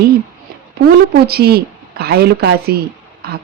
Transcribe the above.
పూలు పూచి కాయలు కాసి ఆ.